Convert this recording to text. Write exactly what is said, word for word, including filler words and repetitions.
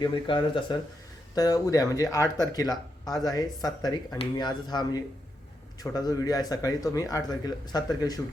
व्हिडिओमध्ये कळलंच असेल. तर उद्या म्हणजे आठ तारखेला, आज आहे सात तारीख आणि मी आजच हा म्हणजे छोटा जो व्हिडिओ आहे सकाळी, तो मी आठ तारखेला, सात तारखेला शूट.